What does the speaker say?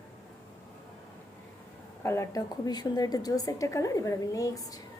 কালারটা খুবই সুন্দর, এটা জোস একটা কালার। এবার আমি নেক্সট।